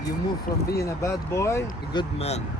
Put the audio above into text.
You move from being a bad boy to a good man.